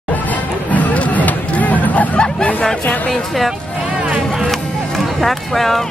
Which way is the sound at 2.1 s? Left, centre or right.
Left.